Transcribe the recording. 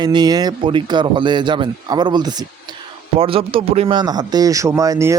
নিয়ে পরীক্ষার হলে যাবেন। আবার বলতেছি, পর্যাপ্ত পরিমাণ হাতে সময় নিয়ে।